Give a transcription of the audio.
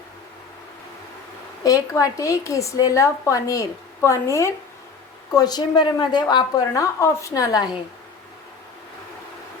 एक वाटी खिसलेलं पनीर. पनीर कोशिंबीरमध्ये वापरणं ऑप्शनल आहे.